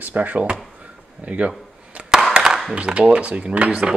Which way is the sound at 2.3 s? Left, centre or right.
Centre.